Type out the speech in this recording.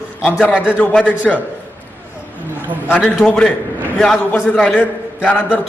आमच्या राज्याचे उपाध्यक्ष अनिल ठोंबरे हे आज उपस्थित राहिलेत. त्यानंतर.